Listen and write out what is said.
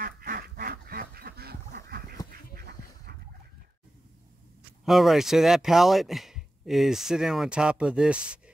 All right, so that pallet is sitting on top of this